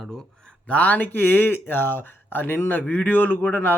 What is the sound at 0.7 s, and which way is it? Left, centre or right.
Speech, left.